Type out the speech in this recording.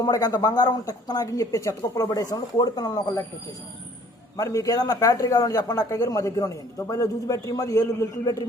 గుమ్మడికి అంత బంగారం ఉంటే కుక్కనాకని చెప్పి చెత్త కుప్పలో పడేసాము. కోడి పిల్లల్ని ఒక లెక్క వచ్చేసాము. మరి మీకు ఏదన్నా బ్యాటరీ కావాలని చెప్పండి అక్కయ్య గారు, మా దగ్గర ఉన్నాయండి. దుబాయ్లో దూది బ్యాటరీ మాది, ఏలూరు లిటిల్ బ్యాటరీ.